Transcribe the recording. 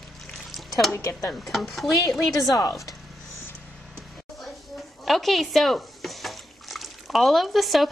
Till we get them completely dissolved. Okay, so all of the soap